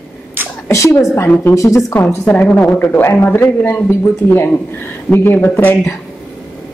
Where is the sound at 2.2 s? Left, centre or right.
Left.